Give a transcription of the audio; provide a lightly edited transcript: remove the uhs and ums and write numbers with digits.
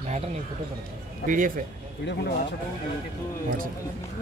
Matter నీకు photo పెడతా. PDF. WhatsApp.